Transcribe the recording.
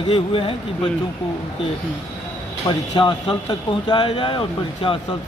लगे हुए हैं कि बच्चों को उनके परीक्षा स्थल तक पहुंचाया जाए और परीक्षा स्थल।